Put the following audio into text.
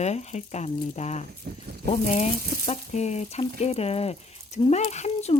할까 합니다. 봄에 텃밭에 참깨를 정말 한 줌.